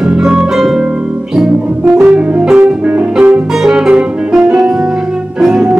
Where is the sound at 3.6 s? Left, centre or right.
Centre.